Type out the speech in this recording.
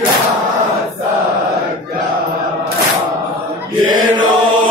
ये।